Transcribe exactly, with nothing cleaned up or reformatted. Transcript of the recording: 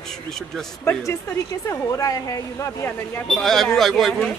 We should just but जिस तरीके से हो रहा है, you know, अभी अनन्या को I, I, would, I, I wouldn't.